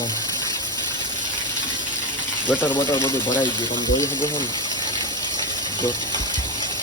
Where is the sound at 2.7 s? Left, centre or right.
Centre.